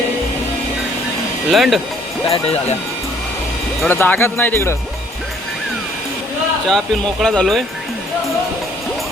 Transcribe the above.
लंड काय ते झाल्या, थोडं जागाच नाही तिकडं. चहा पिऊन मोकळा झालोय.